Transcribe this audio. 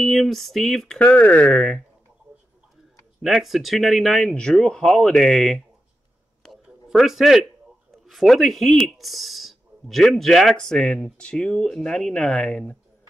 Steve Kerr. Next to 299, Jrue Holiday. First hit for the Heat, Jim Jackson, 299.